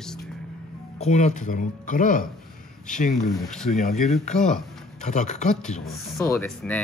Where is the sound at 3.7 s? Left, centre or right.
Left.